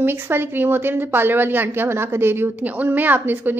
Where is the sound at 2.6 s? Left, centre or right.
Right.